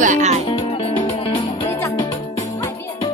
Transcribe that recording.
Ai.